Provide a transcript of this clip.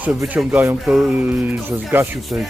Wyciągają to, że zgasił ten